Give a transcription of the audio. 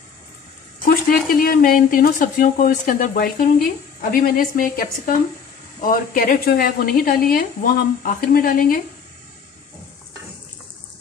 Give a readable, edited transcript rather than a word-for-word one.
कुछ देर के लिए मैं इन तीनों सब्जियों को इसके अंदर बॉईल करूंगी। अभी मैंने इसमें कैप्सिकम और कैरेट जो है वो नहीं डाली है, वो हम आखिर में डालेंगे।